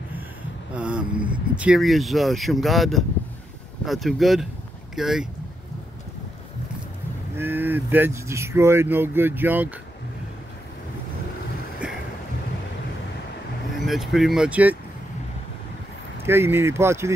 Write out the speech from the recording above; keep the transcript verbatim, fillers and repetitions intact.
Um, interior's uh, shungad, not too good. Okay. And bed's destroyed, no good junk. And that's pretty much it. Okay, you need any parts of these?